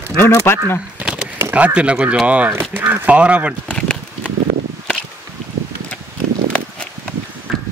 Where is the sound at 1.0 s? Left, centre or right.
Centre.